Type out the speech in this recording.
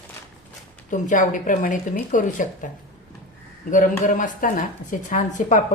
तुमच्या आवडीप्रमाणे तुम्ही करू शकता. गरम गरम असताना असे छानसे पापड.